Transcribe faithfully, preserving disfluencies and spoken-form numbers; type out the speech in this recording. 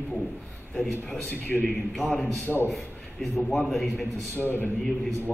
That he's persecuting, and God himself is the one that he's meant to serve and yield his life.